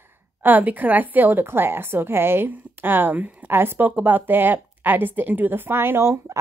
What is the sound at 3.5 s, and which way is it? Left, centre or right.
A woman's voice, right.